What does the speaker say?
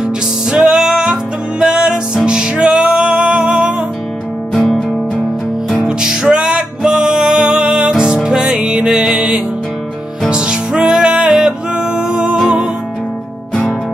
Just off the medicine shore, with track marks painting such pretty blue.